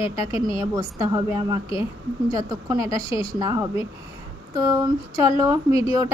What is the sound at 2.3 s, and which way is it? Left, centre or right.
Speech, centre.